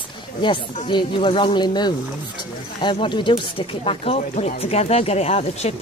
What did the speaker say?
Yes, you were wrongly moved. What do we do? Stick it back up, put it together, get it out the chip?